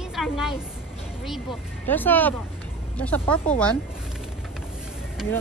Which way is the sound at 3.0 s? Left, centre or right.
Centre.